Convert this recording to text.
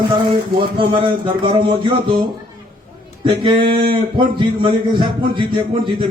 તારો એક મહાત્મા મારે દરબારોમાં ગયો હતો, તે કે કોણ જીત, મને કે સાહેબ, કોણ જીતે, કોણ જીતે?